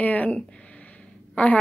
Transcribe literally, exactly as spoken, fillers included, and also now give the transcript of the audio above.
And I